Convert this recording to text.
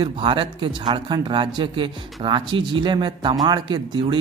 भारत के झारखंड राज्य के रांची जिले में तमाड़ के दिउड़ी।